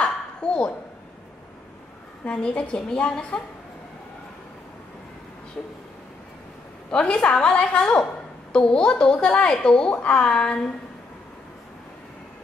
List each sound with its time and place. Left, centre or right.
0.0 s a sound: centre
2.2 s a woman's voice: left
6.9 s a woman's voice: left